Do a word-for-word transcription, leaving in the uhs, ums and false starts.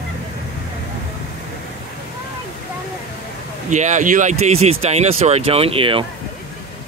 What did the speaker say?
Yeah, you like Daisy's dinosaur, don't you?